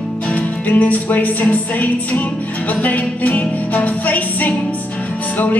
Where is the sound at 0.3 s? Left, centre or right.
Left.